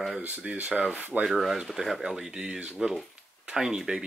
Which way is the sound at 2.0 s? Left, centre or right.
Centre.